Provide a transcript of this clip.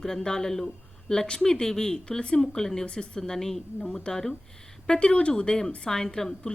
గ్రంథాలలో లక్ష్మీదేవి తులసి మొక్కలు నివసిస్తుందని నమ్ముతారు. ప్రతిరోజు ఉదయం, సాయంత్రం.